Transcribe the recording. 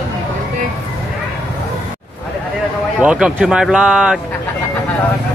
Welcome to my vlog.